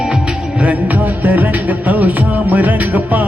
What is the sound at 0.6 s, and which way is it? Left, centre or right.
Music, right.